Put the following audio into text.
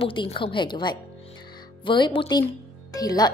Putin không hề như vậy. Với Putin thì lợi.